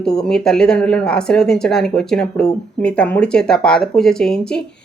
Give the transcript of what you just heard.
మీ తల్లిదండ్రులను ఆశీర్వదించడానికి వచ్చినప్పుడు మీ తమ్ముడి చేత పాదపూజ చేయించి.